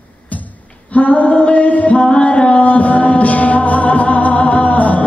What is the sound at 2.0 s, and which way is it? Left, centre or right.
Music, left.